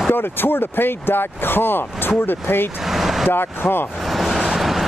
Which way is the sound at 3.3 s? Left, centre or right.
Left.